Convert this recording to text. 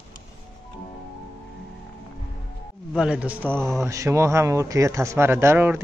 بله دوستا، شما هم که تسمه را در.